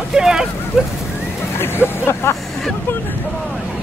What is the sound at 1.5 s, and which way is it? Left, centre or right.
Speech, left.